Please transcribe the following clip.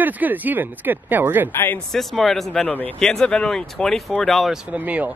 It's good, it's even, it's good. Yeah, we're good. I insist Mario doesn't Venmo me. He ends up Venmoing $24 for the meal.